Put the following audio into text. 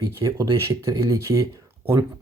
2. O da eşittir 52.